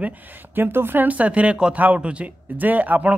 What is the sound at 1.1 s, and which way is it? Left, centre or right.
Speech, right.